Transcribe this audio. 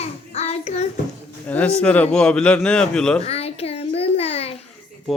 Enes Vera, bu abiler ne yapıyorlar? Arkandalar. Bu